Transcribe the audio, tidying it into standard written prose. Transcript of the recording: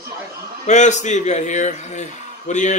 Well, Steve got here. What are you